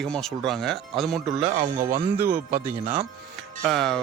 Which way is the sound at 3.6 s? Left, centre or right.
Centre.